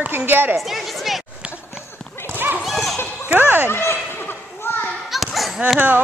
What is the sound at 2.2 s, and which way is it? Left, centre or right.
Horse, right.